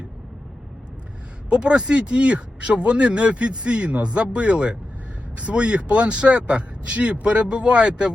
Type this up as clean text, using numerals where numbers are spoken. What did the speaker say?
Попросіть їх, щоб вони неофіційно забили в своїх планшетах чи перебиваєте.